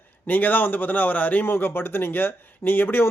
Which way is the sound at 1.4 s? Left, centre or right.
Left.